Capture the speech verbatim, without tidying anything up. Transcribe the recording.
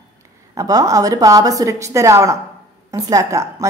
അപ്പോൾ അവർ പാപസുരക്ഷിതരാവണം, മനസ്സിലാക്കുക.